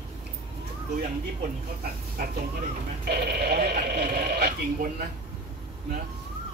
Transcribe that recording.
ดูอย่างญี่ปุ่นเขาตัดตรงก็ได้เห็นไหมเขาให้ตัดกิ่งนะตัดกิ่งบนนะ